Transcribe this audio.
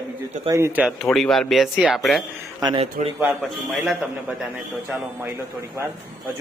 બીજું તો કંઈ નહીં, થોડીક વાર બેસીએ આપણે અને થોડીક વાર પછી મળેલા તમને બધાને. તો ચાલો, મળી લો થોડીક વાર હજુ.